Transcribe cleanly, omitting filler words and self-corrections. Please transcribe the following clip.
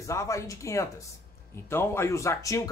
A Indy 500. Então aí o Zac tinha um